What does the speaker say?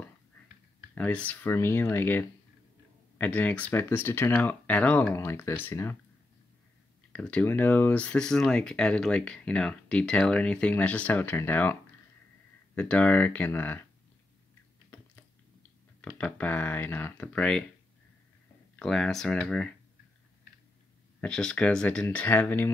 At least for me, like, I didn't expect this to turn out at all like this, you know? Got the two windows. This isn't like added like, you know, detail or anything. That's just how it turned out. The dark and the, you know, the bright glass or whatever. That's just because I didn't have any